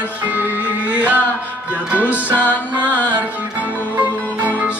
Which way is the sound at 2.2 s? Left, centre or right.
Centre.